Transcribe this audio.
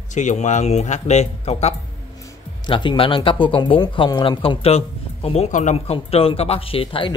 Sử dụng nguồn HD cao cấp, là phiên bản nâng cấp của con 4050 trơn. Con 4050 trơn các bác sẽ thấy.